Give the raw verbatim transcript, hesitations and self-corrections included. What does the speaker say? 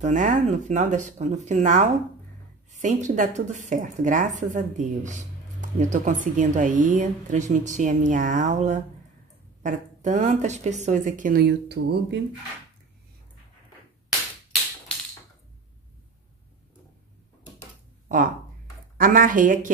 Né? No final das, no final, sempre dá tudo certo, graças a Deus. E eu tô conseguindo aí transmitir a minha aula para tantas pessoas aqui no YouTube. Ó, amarrei aqui.